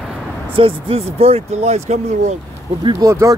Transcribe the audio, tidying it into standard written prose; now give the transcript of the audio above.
It says this is the verdict, the light has come to the world, but people have darkness.